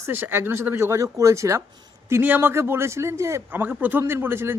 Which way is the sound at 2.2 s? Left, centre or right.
Right.